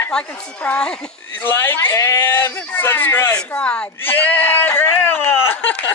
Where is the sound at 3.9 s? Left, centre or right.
Left.